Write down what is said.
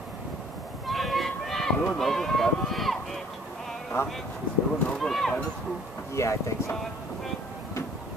Villanova a private school? Huh? Is Villanova a private school? Yeah, I think so.